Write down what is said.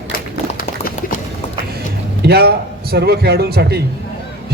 या सर्व खेळाडूंसाठी.